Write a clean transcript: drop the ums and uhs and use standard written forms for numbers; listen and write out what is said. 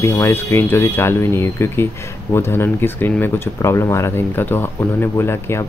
अभी हमारी स्क्रीन जो थी चालू ही नहीं है, क्योंकि वो धनन की स्क्रीन में कुछ प्रॉब्लम आ रहा था इनका। तो उन्होंने बोला कि आप।